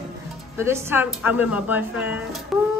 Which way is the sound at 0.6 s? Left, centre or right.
Centre.